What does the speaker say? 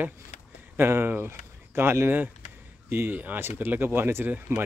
കാലിന് ഈ ആശുപത്രിയിലൊക്കെ പോകാൻ ഇച്ചിരി.